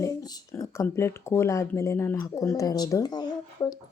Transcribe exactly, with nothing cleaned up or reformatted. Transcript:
Complete cool ಆದಮೇಲೆ ನಾನು ಹಾಕ್ಕೊತಾ ಇರೋದು.